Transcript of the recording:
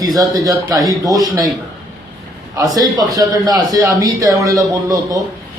तिचा त्याच्यात काही दोष नाही, असंही पक्षाकडनं असे आम्ही त्यावेळेला बोललो होतो.